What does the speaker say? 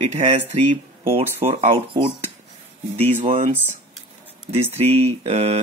It has three ports for output. These ones, these three.